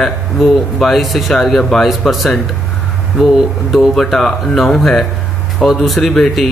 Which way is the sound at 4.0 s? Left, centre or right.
Centre.